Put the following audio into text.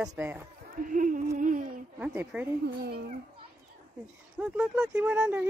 Yes, bath. Aren't they pretty? Look, look, look, he went under.